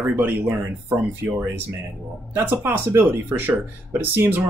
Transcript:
Everybody learned from Fiore's manual. That's a possibility for sure, but it seems more